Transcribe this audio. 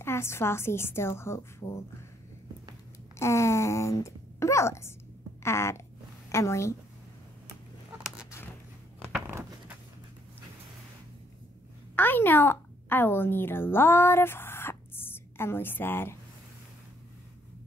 Asked Flossie, still hopeful. And umbrellas, added Emily. I know I will need a lot of hearts, Emily said.